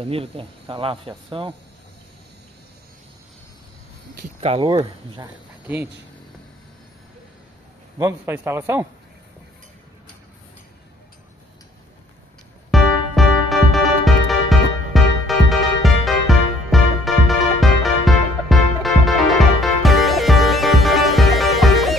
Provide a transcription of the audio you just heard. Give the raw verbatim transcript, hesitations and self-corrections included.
Danilo tá, tá lá a fiação. Que calor, já tá quente. Vamos para a instalação?